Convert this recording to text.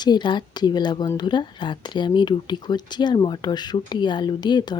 রাত্রিবেলা বন্ধুরা, রাত্রে আমি রুটি করছি আর মটরশুঁটি আলু দিয়ে।